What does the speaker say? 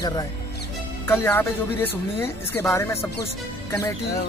कर रहा है। कल यहाँ पे जो भी रेस होनी है इसके बारे में सब कुछ कमेटी।